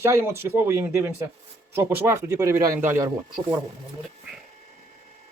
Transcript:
Чаємо, шліфовуємо, дивимося, що по швах, тоді перевіряємо далі аргон. Що по аргону у нас буде?